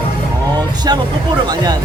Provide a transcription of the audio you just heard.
취하면 뽀뽀를 많이 하네.